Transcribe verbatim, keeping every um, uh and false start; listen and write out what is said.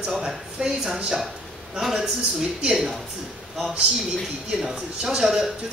招牌非常小，然后呢是属于电脑字啊，细明体电脑字，小小的就。